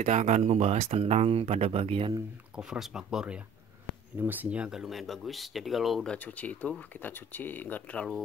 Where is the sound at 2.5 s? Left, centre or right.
Centre.